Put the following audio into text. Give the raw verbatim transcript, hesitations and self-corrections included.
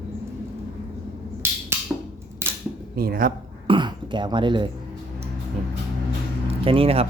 นี่นะครับ แกะออกมาได้เลย นี่ แค่นี้นะครับ